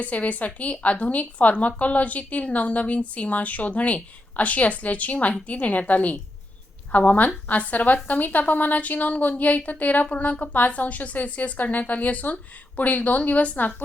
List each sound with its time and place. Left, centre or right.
0.0 s a woman's voice: left